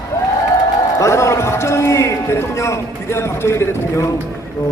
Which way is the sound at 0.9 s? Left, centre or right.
Left.